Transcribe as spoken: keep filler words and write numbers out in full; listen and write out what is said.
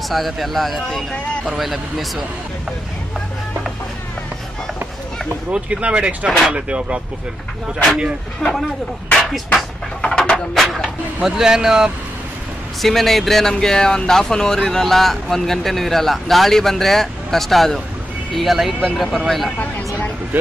ಆಗತ್ತೆ, ಎಲ್ಲ ಆಗತ್ತೆ. ಈಗ ಪರವಾಗಿಲ್ಲ ಬಿಸ್ನೆಸ್ಸು. रोज कितना बेड एक्स्ट्रा बना लेते हो आप रात को फिर? कुछ आइडिया है? बना देखो, तीस पीस। ಮೊದಲು ಏನು ಸೀಮೆಣ್ಣೆ ಇದ್ದರೆ ನಮಗೆ ಒಂದು half an hour ಇರಲ್ಲ, ಒಂದು ಗಂಟೆನೂ ಇರಲ್ಲ. ಗಾಳಿ ಬಂದರೆ ಕಷ್ಟ ಅದು. ಈಗ ಲೈಟ್ ಬಂದರೆ ಪರವಾಗಿಲ್ಲ.